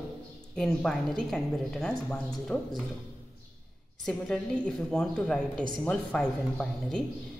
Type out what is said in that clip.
in binary can be written as 100. Similarly, if you want to write decimal 5 in binary,